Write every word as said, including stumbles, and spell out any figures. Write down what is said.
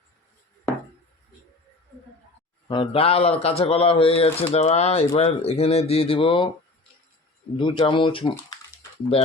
ডাল আর কাঁচা কলা হয়ে গেছে দেওয়া। এবার এখানে দিয়ে দিব দু চামচ।